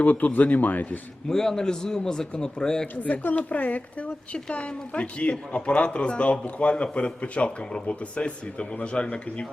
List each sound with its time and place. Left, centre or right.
0.0 s speech: left
1.3 s a man's voice: centre
2.8 s speech: left